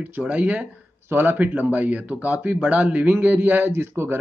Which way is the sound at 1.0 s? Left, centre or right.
Right.